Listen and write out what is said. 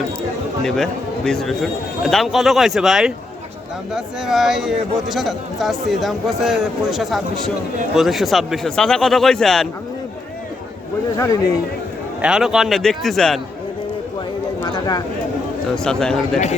নেবে বীজ রসুন। দাম কত কইছে ভাই? দাম যাচ্ছে ভাই 3200 চাচ্ছি, দাম করছে 2500 2600। 2500 2600। চাচা কত কইছেন? আমি বলে সারি নেই। এখনো কন নাই, দেখতেছেন? মাথাটা। তো চাচা এখন দেখতেছে।